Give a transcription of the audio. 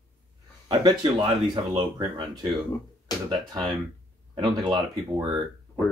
I bet you a lot of these have a low print run too, because at that time, I don't think a lot of people were.